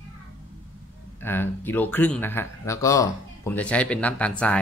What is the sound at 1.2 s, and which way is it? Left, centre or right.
A man's voice, centre.